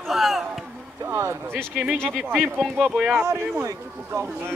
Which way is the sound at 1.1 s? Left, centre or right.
Right.